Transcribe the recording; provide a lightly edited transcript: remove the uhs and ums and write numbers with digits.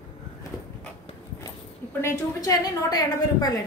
ఇప్పుడు నేను చూపించాను 180 రూపాయలు.